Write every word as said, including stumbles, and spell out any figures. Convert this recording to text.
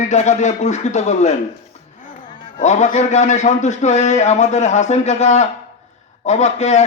টাকা দিয়ে পুরস্কৃত করলেন। অবাকের গানে সন্তুষ্ট হয়ে আমাদের হাসেন কাকা অবাককে।